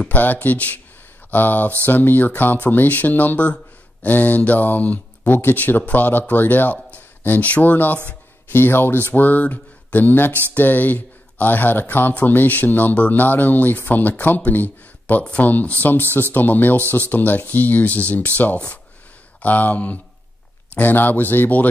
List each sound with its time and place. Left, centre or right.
0.1 s speech: left